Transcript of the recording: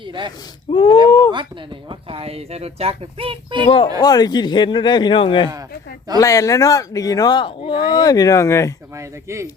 ได้ แล้ววัดน่ะนี่มาขายใส่รถจักรปิ๊กปิ๊ก ว่าได้คิดเห็นได้พี่น้องเอ้ย แล่นแล้วเนาะดีเนาะ โอ้ย พี่น้องเอ้ย สมัยตะกี้